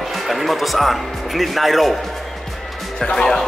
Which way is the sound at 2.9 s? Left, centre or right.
Centre.